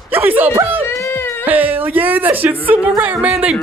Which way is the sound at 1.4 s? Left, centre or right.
Right.